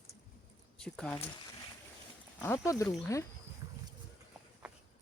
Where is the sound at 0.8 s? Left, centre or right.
Centre.